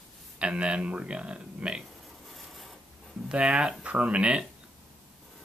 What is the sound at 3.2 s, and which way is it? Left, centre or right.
Speech, centre.